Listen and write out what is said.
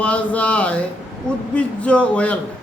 যায় উদ্ভিজ্জ অয়েল।